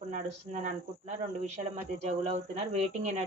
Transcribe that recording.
నడుస్తుందని అనుకుంటున్నారు. రెండు విషయాల మధ్య జగులు అవుతున్నారు. వెయిటింగ్.